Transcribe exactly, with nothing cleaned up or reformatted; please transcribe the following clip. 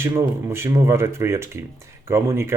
Musimy, musimy uważać trójeczki. Komunikacja.